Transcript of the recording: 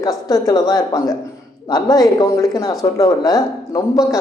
கஷ்டத்தில் தான் இருப்பாங்க. நல்லா இருக்கவங்களுக்கு நான் சொல்ல வரல, ரொம்ப.